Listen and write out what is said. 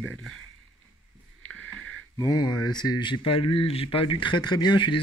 Bon, j'ai pas lu très très bien, je suis désolé.